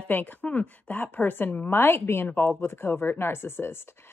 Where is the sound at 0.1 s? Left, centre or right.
Left.